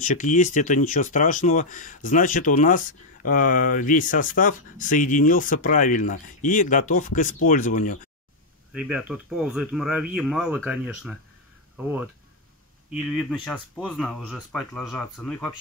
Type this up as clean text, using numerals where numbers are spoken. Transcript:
Есть, это ничего страшного. Значит, у нас весь состав соединился правильно и готов к использованию. Ребят, тут ползают муравьи, мало, конечно. Вот. Или видно, сейчас поздно уже спать ложатся. Но их вообще.